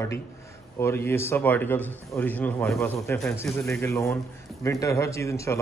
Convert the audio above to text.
और ये सब आर्टिकल्स ओरिजिनल हमारे पास होते हैं, फैंसी से लेके लॉन, विंटर, हर चीज़ इंशाल्लाह।